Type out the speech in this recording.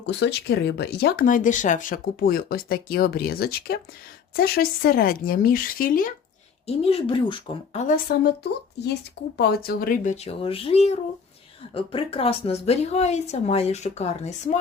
Кусочки риби. Як найдешевше купую ось такі обрізочки. Це щось середнє між філе і між брюшком. Але саме тут є купа оцього рибячого жиру, прекрасно зберігається, має шикарний смак.